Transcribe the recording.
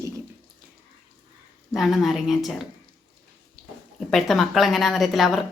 ഇതാണ് നാരങ്ങാച്ചാറ്. ഇപ്പോഴത്തെ മക്കളെങ്ങനെയാണെന്നറിയത്തില്ല.